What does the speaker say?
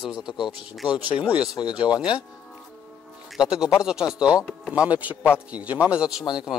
Zatokowo-przedsionkowy przejmuje swoje działanie. Dlatego bardzo często mamy przypadki, gdzie mamy zatrzymanie krążenia.